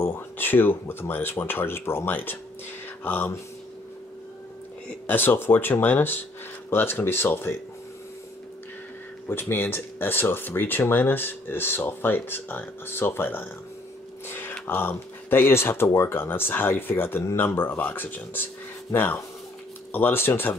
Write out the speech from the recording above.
2 with a -1 charge is bromite. SO4 2 minus, well, that's going to be sulfate, which means SO3 2 minus is sulfite, a sulfite ion. That you just have to work on. That's how you figure out the number of oxygens. Now, a lot of students have